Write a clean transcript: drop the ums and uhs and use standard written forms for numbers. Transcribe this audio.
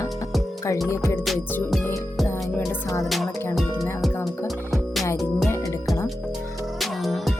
കഴുകിയൊക്കെ എടുത്ത് വെച്ചു. ഇനി അതിന് വേണ്ട സാധനങ്ങളൊക്കെയാണ് ഇരിക്കുന്നത്. അതൊക്കെ നമുക്ക് ഇനി അരിഞ്ഞ് എടുക്കണം.